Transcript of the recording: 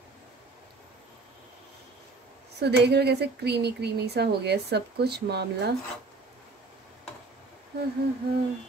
सो देख रहे हो कैसे क्रीमी क्रीमी सा हो गया सब कुछ मामला। हाँ।